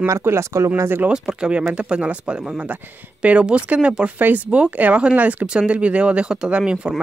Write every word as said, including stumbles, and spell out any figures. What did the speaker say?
Marco y las columnas de globos, porque obviamente pues no las podemos mandar. Pero búsquenme por Facebook, eh, abajo en la descripción del video dejo toda mi información.